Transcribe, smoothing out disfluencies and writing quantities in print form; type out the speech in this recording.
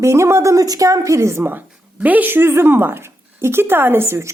Benim adım üçgen prizma. 5 yüzüm var. 2 tanesi üçgen.